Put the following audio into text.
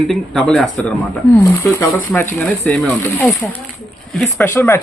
Printing double వేస్తారు అనమాట. So colours matching అనేది సేమే ఉంటుంది. Yes sir. ఇది స్పెషల్ మ్యాచింగ్.